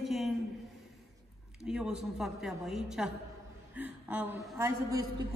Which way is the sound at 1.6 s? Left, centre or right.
Centre.